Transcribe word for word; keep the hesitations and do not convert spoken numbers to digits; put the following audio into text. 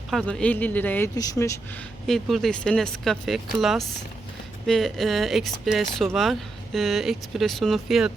Pardon, elli liraya düşmüş. Evet, burada ise Nescafe Class ve e, Espresso var. E, Espresso'nun fiyatı.